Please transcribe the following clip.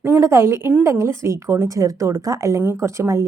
നിങ്ങളുടെ കയ്യിൽ ഉണ്ടെങ്കിൽ സ്വീറ്റ് കോൺ ചേർത്ത് കൊടുക്കുക, അല്ലെങ്കിൽ കുറച്ച് മല്ലി.